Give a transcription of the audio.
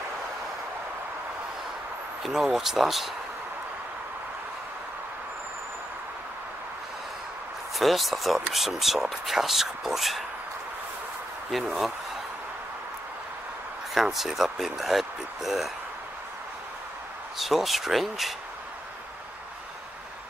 You know what's that? At first I thought it was some sort of cask, but, you know, I can't see that being the head bit there. So strange.